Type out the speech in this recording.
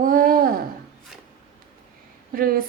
หรือ